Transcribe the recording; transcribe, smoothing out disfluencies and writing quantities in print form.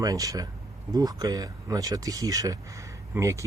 Менше бухкає, наче тихіше, м'якіше.